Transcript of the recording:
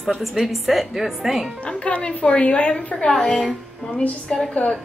Let this baby sit, do its thing. I'm coming for you, I haven't forgotten. Mommy's just got to cook.